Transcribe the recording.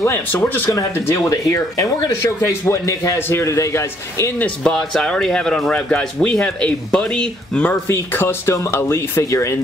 lamp, so we're just going to have to deal with it here, and we're going to showcase what Nick has here today, guys. In this box, I already have it unwrapped, guys. We have a Buddy Murphy custom Elite figure, and